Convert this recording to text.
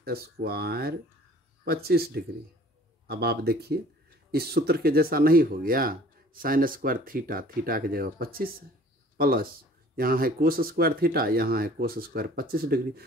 Square 25 degree. अब आप देखिए इस सूत्र के जैसा नहीं हो गया, sine square theta, theta के जगह 25 है, प्लस यहाँ है cos square theta, यहाँ है cos square 25 degree.